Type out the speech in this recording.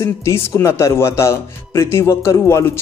తీసుకున్న తరువాత ప్రతి ఒక్కరూ వాళ్ళు.